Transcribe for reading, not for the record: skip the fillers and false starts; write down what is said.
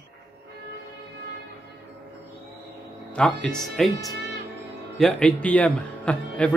Ah, it's 8. Yeah, 8 p.m. Every